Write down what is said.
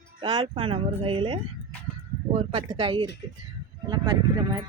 யாழ்ப்பாண முருங்கையில் ஒரு 10 காய் இருக்குது. எல்லாம் பறிக்கிற மாதிரி.